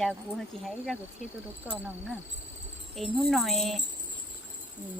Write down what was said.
Cas kuv ho tsis hais ib zaj kwv txhiaj tuaj rau koj no na. Es hnub no